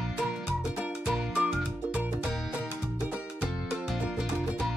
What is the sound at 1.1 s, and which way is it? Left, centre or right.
Music, centre.